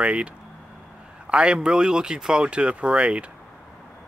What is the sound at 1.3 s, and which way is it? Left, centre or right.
Speech, centre.